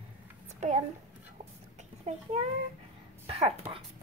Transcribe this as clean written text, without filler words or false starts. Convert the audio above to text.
Spray on right here. Perfect.